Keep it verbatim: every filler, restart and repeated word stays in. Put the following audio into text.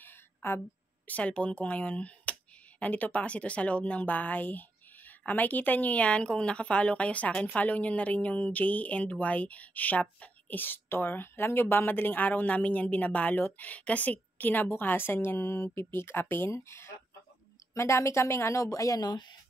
uh, cellphone ko ngayon. Nandito pa kasi ito sa loob ng bahay. Uh, makikita nyo yan kung naka-follow kayo sa akin. Follow nyo na rin yung J and Y Shop Store. Alam nyo ba, madaling araw namin yan binabalot kasi kinabukasan yan pipick upin. Madami kaming ano, ayan oh.